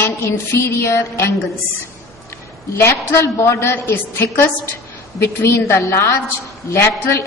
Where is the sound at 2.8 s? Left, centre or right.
Left.